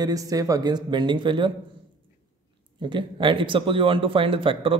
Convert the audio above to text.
Is safe against bending failure. Okay, and if suppose you want to find the factor of